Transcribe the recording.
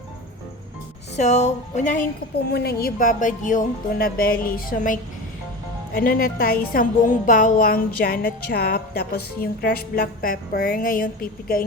So, unahin ko po munang ibabad yung tuna belly. So, may ano na tayo, isang buong bawang dyan na chop, tapos yung crushed black pepper. Ngayon, pipigain.